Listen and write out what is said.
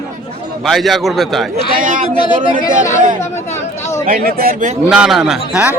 ভাই যা করবে তাই। ভাই নিতে পারবে? না না না। হ্যাঁ।